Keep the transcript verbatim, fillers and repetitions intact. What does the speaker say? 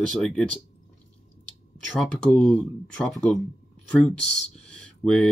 It's like it's tropical, tropical fruits with.